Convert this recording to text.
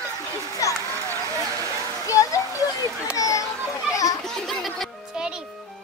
Sheriff.